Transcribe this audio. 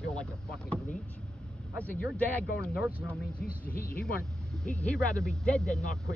Feel like a fucking leech. I said, your dad going to nursing home means he'd rather be dead than not quit.